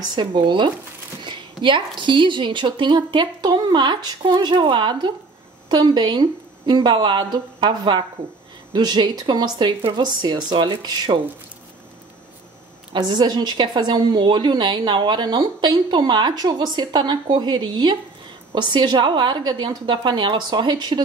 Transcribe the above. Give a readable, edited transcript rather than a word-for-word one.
Cebola. E aqui, gente, eu tenho até tomate congelado também embalado a vácuo, do jeito que eu mostrei pra vocês. Olha que show! Às vezes a gente quer fazer um molho, né? E na hora não tem tomate ou você tá na correria, você já larga dentro da panela, só retira.